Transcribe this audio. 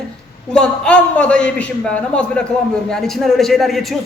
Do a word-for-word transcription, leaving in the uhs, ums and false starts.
Ulan amma da yemişim be, namaz bile kılamıyorum yani, içinden öyle şeyler geçiyor.